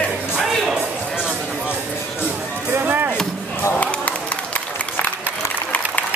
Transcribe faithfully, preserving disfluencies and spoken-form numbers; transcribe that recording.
Get in there.